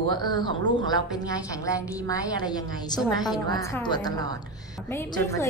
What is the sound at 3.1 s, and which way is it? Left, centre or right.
Speech, centre.